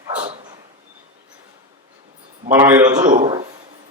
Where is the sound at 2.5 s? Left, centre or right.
Centre.